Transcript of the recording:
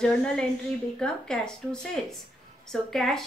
Journal entry become cash to sales. So cash.